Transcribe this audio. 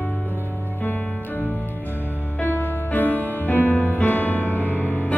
(no speech)